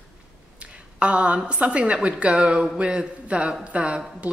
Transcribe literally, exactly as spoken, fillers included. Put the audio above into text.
Um, something that would go with the, the blue.